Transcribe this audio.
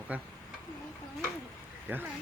กัน เดี๋ยว